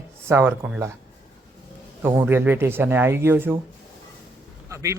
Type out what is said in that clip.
સાવરકુંડલા. તો હું રેલવે સ્ટેશને આવી ગયો છું. અભી.